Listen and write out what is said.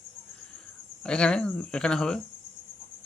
এখানে হবে।